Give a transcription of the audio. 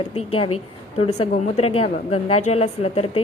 ती घ्यावी, थोडंसं गोमूत्र घ्यावं, गंगाजल असलं तर ते.